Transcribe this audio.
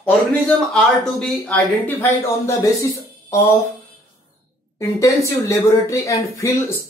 Organism are to be identified on the basis of intensive laboratory and field